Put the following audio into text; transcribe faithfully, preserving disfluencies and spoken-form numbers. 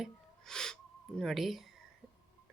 ನೋಡಿ.